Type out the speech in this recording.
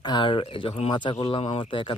আর যখন মাচা করলাম, আমার তো একা।